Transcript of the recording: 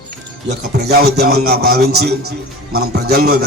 ఈ యొక్క ప్రజా ఉద్యమంగా భావించి మనం ప్రజల్లో.